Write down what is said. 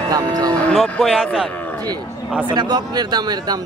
দাম চাওয়া। 90,000। জি। আচ্ছা। এটা বকনের দামের দাম।